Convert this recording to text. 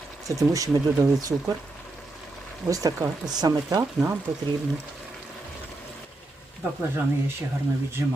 Це тому, що ми додали цукор. Ось така, ось саме так нам потрібно. Баклажани я ще гарно віджимаю.